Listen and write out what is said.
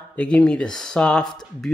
They give me this soft, beautiful.